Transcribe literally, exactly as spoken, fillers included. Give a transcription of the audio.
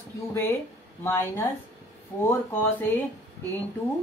Cube A minus four cos A into.